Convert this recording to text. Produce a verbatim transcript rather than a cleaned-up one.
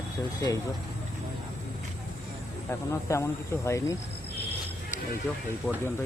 চলছে। এই যে এখনও তেমন কিছু হয়নি, এই যে এই পর্যন্তই।